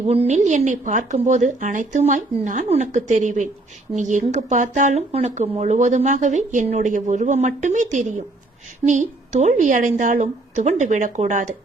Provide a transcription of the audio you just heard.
உன்னில் என்னை பார்க்கும்போது அனைத்துமாய் நான் உனக்கு தெரிவேன். நீ எங்கு பார்த்தாலும் உனக்கு முழுவதுமாகவே என்னுடைய உருவம் மட்டுமே தெரியும். நீ தோல்வி அடைந்தாலும் துவண்டு விடக்கூடாது.